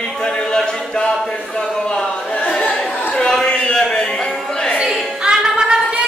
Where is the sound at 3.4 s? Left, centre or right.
Left.